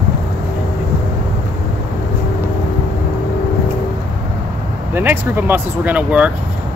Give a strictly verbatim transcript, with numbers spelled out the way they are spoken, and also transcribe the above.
The next group of muscles we're gonna work